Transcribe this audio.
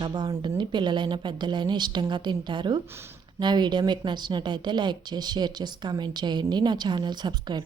బాగుంటుంది. పిల్లలైనా పెద్దలైనా ఇష్టంగా తింటారు. నా వీడియో మీకు నచ్చినట్టయితే లైక్ చేసి, షేర్ చేసి, కామెంట్ చేయండి. నా ఛానల్ సబ్స్క్రైబ్.